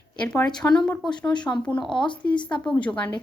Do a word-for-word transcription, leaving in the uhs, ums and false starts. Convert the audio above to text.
এরপরে ছ নম্বর প্রশ্ন, সম্পূর্ণ অস্থিতিস্থাপক যোগান রেখা।